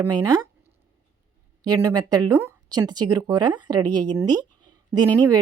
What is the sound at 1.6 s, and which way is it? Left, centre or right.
A woman's voice, centre.